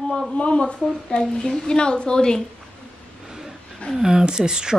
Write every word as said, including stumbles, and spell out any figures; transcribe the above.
Mom was holding that you know, I was holding. Mm, it's a straw.